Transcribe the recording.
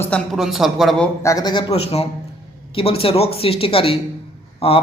স্থান পূরণ সলভ করাবো। এক দাগের প্রশ্ন কি বলছে? রোগ সৃষ্টিকারী।